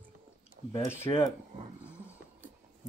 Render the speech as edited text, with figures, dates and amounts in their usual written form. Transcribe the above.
Best shit.